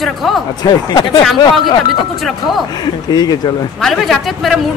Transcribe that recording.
रखो। अच्छा। जब शाम को आओगे तभी तो कुछ रखो। ठीक है, चलो। मालूम है, जाते वक्त मेरा मूड।